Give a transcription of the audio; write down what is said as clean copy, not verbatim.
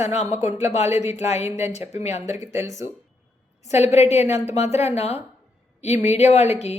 అమ్మ కొంట్లో బాగాలేదు ఇట్లా అయింది అని చెప్పి మీ అందరికీ తెలుసు. సెలబ్రిటీ అయినంత మాత్రాన ఈ మీడియా వాళ్ళకి.